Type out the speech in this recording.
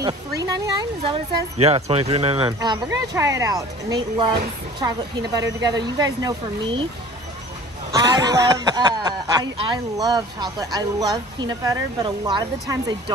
$3.99, is that what it says? Yeah, $23.99. We're gonna try it out. Nate loves chocolate peanut butter together. You guys know for me, I love chocolate. I love peanut butter, but a lot of the times I don't.